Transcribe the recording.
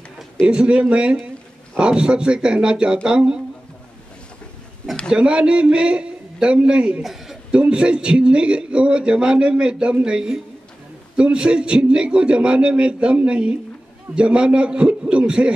इसलिए मैं आप सबसे कहना चाहता हूँ, जमाने में दम नहीं, तुमसे छीनने को जमाने में दम नहीं, तुमसे छीनने को जमाने में दम नहीं, जमाना खुद तुमसे।